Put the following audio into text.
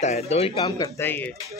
है, दो ही काम करता है ये।